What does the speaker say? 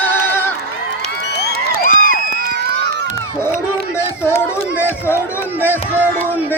सोडून दे, सोडून दे, सोडून दे, सोडून दे.